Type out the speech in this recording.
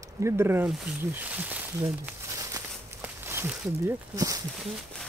Гидрант здесь сзади этих объектов. Гидрант.